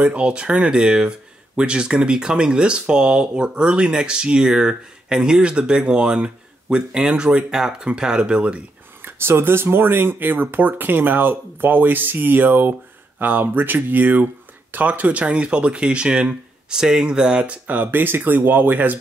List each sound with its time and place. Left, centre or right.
0.0 s speech: centre
9.0 s speech: right; by 17.6 s centre
17.6 s speech: right